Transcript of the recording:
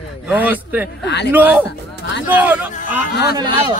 2, 3. ¡No! ¡No, no! Ah, no, no le he dado.